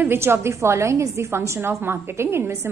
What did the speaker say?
Which of the following is the function of marketing? इनमें से।